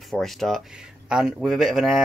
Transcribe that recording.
Before I start, and with a bit of an air.